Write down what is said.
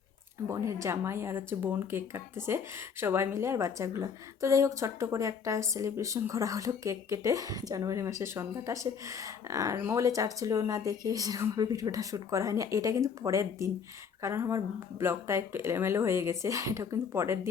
বোনের জামাই আর হচ্ছে বোন কেক কাটতেছে সবাই মিলে আর বাচ্চাগুলো। তো যাই হোক, ছোট্ট করে একটা সেলিব্রেশন করা হলো কেক কেটে জানুয়ারি মাসের সন্ধ্যাটা। সে আর মোবাইলে চার্জ ছিল না দেখে সেরকমভাবে ভিডিওটা শ্যুট করা হয়নি। এটা কিন্তু পরের দিন, কারণ আমার ব্লগটা একটু এলোমেলো হয়ে গেছে, এটা কিন্তু পরের দিন।